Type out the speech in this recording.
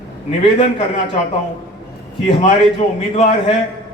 निवेदन करना चाहता हूं कि हमारे जो उम्मीदवार हैं।